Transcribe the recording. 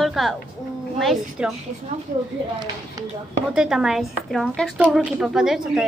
Только у моей сестренки. Вот это моя сестренка. Что в руки попадется, то.